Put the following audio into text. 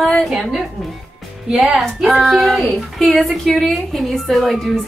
Cam Newton. Yeah, he's a cutie. He is a cutie. He needs to like do his